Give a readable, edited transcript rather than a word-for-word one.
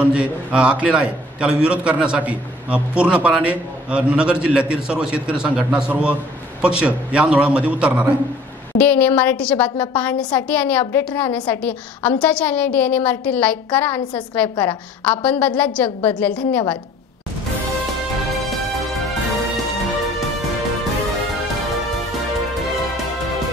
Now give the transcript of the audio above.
जे आखलेला आहे त्याला विरोध करण्यासाठी पूर्णपणाने नगर जिल्ह्यातील सर्व शेतकरी संघटना, सर्व पक्ष या आंदोलनामध्ये उतरणार आहे. DNA मराठीच्या बातम्या पाहण्यासाठी आणि अपडेट राहण्यासाठी आमचा channel DNA Marathi like करा आणि सबस्क्राईब करा. आपण बदला, जग बदलेल. धन्यवाद.